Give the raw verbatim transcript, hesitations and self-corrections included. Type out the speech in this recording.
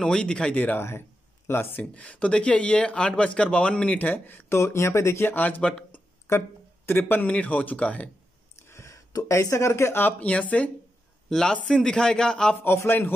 वही दिखाई दे रहा है लास्ट सीन। तो देखिए ये आठ बजकर बावन मिनट है, तो यहाँ पे देखिए आठ बजकर तिरपन मिनट हो चुका है। तो ऐसा करके आप यहाँ से लास्ट सीन दिखाएगा, आप ऑफलाइन हो।